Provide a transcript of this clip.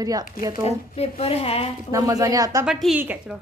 आती है तो पेपर है, इतना मजा नहीं आता, पर ठीक है चलो।